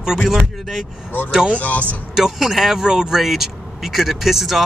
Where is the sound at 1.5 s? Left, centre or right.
Left.